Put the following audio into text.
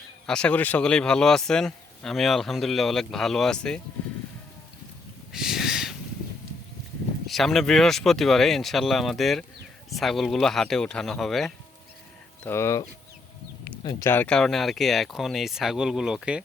আশা করি সকলেই ভালো আছেন। আমিও আলহামদুলিল্লাহ অনেক ভালো আছি। সামনে বৃহস্পতিবারে ইনশাল্লাহ আমাদের ছাগলগুলো হাটে ওঠানো হবে। তো যার কারণে আর কি এখন এই ছাগলগুলোকে